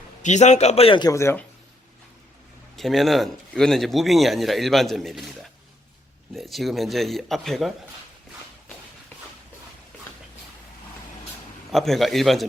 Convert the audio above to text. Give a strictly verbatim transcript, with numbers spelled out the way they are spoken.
비상 깜빡이 한번 켜보세요. 켜면은 이거는 이제 무빙이 아니라 일반 점멸입니다. 네, 지금 현재 이 앞에가 앞에가 일반 점멸.